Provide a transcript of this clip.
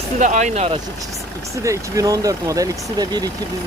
İkisi de aynı araç. İkisi de 2014 model. İkisi de 1.2 dizel.